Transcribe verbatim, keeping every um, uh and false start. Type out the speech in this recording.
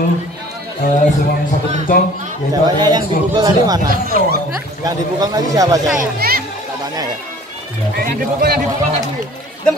Uh, S M A satu Kencong. Ceweknya yang dipukul tadi mana? Yang dipukul tadi siapa ceweknya? Katanya ya. Yang dipukul, yang dipukul tadi.